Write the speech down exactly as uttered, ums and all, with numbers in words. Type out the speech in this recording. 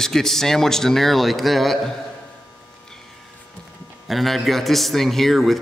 Just gets sandwiched in there like that. And then I've got this thing here with